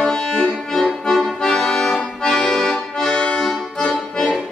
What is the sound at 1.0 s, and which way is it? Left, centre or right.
Accordion, centre.